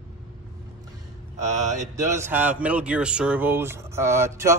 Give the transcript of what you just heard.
It does have Metal Gear servos, tough.